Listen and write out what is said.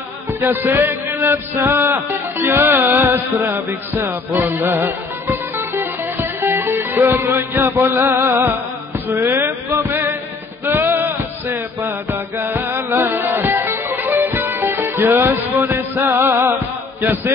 κι ας έκλαψα, κι ας τράβηξα πολλά. Χρόνια πολλά σου εύχομαι, να 'σαι πάντα καλά. Κι ας πόνεσα, κι ας